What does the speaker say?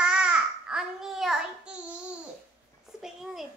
언니 여기. 스페인.